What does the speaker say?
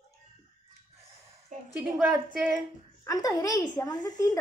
Cheating করা হচ্ছে। আমি তো হেরে গেছি, আমার কাছে তিনটা।